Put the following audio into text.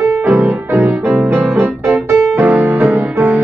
(no speech)